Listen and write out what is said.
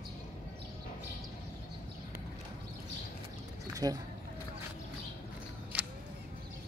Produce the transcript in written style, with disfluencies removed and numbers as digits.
ठीक है।